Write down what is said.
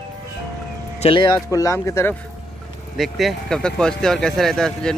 चले आज कोल्लम की तरफ, देखते हैं कब तक पहुंचते हैं और कैसा रहता है।